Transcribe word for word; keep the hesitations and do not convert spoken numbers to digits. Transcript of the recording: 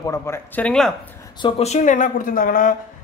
போட போகிறேன், சரிங்களா? ஸோ கொஸ்டினில் என்ன கொடுத்துருந்தாங்கன்னா,